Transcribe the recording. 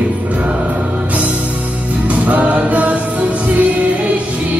Фраз. Погаснут свечи.